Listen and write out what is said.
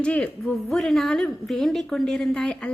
என்று ஒவ்வொரு நாளும் வேண்டிக் கொண்டிருந்தாய்.